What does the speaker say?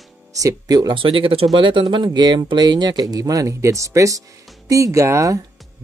Sip, yuk langsung aja kita coba lihat teman-teman gameplaynya kayak gimana nih Dead Space 3.